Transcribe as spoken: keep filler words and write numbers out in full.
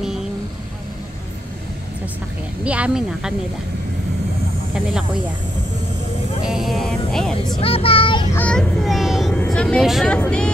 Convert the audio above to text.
Sasakyan. Hindi amin na, kanila. Kanila kuya. And ayan si Bye-bye, Audrey. Si Lucio.